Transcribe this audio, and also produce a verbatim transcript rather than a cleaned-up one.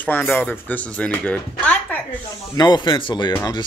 Find out if this is any good. I'm first. No offense, Aaliyah. I'm just.